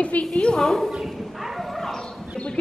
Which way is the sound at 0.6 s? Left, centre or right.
Centre.